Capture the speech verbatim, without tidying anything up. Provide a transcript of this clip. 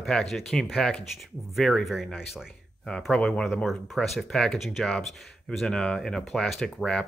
Package. It came packaged very, very nicely. Uh, probably one of the more impressive packaging jobs. It was in a in a plastic wrap.